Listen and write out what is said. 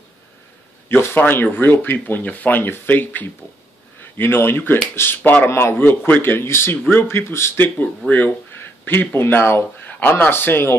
You'll find your real people and you'll find your fake people. You know, and you can spot them out real quick. And you see real people stick with real people. Now, I'm not saying,